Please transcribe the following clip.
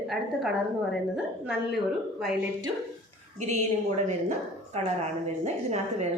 അടുത്ത കളർ എന്ന് പറയുന്നത് നല്ലൊരു വയലറ്റും ഗ്രീനും കൂടെ വരുന്ന കളറാണ് വരുന്നത്. ഇതിനകത്ത് വരുന്ന.